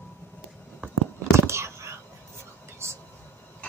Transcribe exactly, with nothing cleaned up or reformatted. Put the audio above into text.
The camera will focus.